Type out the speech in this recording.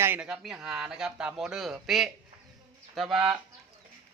ญ่นะครับ มีห้านะครับ ตามออเดอร์เป๊ะ แต่ว่า